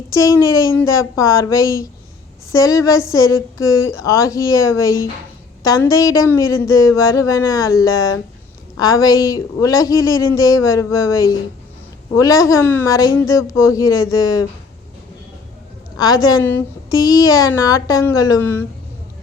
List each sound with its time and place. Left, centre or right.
0.1 s a woman's voice: centre
16.0 s a woman's voice: centre